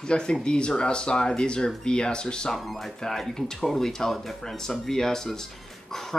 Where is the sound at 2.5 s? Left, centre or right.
Centre.